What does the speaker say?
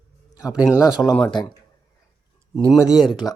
அப்படின்லாம் சொல்ல மாட்டேன். நிம்மதியாக இருக்கலாம்.